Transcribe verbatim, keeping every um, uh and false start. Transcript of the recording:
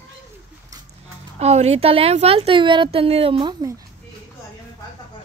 Ahorita le dan falta y hubiera tenido más, mira. Sí, todavía me falta para.